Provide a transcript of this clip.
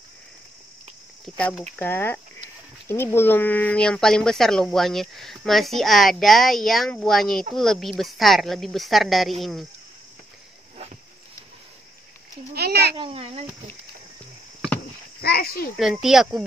Kita buka. Ini belum yang paling besar loh buahnya. Masih ada yang buahnya itu lebih besar dari ini. Enak. Nanti aku.